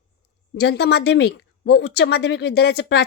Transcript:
जनता माध्यमिक व उच्च माध्यमिक विद्यालयाचे.